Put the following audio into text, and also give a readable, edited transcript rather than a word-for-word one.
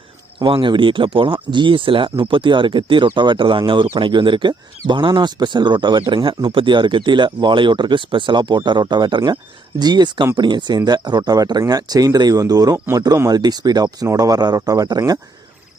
வாங்க வீடியோக்குள்ள போகலாம். ஜிஎஸ்ல 36 கத்தி ரொட்டவேட்டர் தாங்க விற்பனைக்கு வந்திருக்கு. Banana special ரொட்டவேட்டருங்க. 36 கத்தியில் வாழையோட்டருக்கு ஸ்பெஷலாக போட்ட ரொட்டவேட்டருங்க. ஜிஎஸ் கம்பெனியை சேர்ந்த ரொட்டவேட்டருங்க. செயின் டிரைவ் வந்து வரும் மற்றும் மல்டி ஸ்பீட் ஆப்ஷனோட வர ரொட்டவேட்டருங்க.